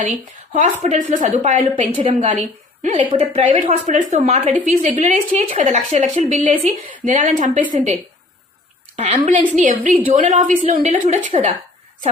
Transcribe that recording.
Hospitals లో సదుపాయాలు పెంచడం కానీ, లేకపోతే ప్రైవేట్ హాస్పిటల్స్ తో మాట్లాడి ఫీజు రెగ్యులరైజ్ చేయొచ్చు కదా. లక్ష లక్షలు బిల్లేసి జనాలను చంపేస్తుంటే అంబులెన్స్ ని every zonal office లో ఉండేలా చూడొచ్చు కదా.